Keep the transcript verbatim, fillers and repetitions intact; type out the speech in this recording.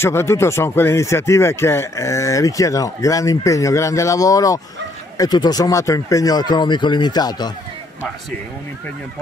Soprattutto sono quelle iniziative che eh, richiedono grande impegno, grande lavoro e tutto sommato impegno economico limitato. Ma sì, un impegno importante.